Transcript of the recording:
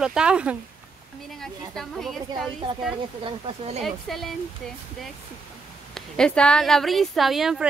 Flotaban. Miren, aquí estamos en esta vista. En este gran espacio de lejos. Excelente, de éxito. Está la brisa bien fresca.